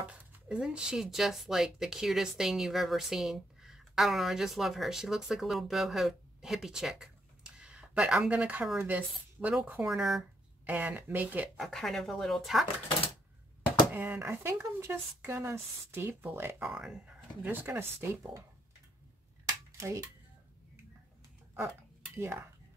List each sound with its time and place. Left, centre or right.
0.0 s speech: centre
9.8 s speech: centre
10.6 s speech: right
11.5 s speech: centre
13.9 s speech: right
16.6 s speech: centre
17.5 s speech: right
22.1 s speech: right